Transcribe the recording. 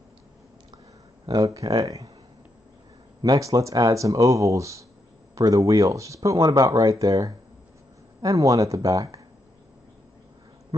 Okay. Next, let's add some ovals for the wheels. Just put one about right there and one at the back.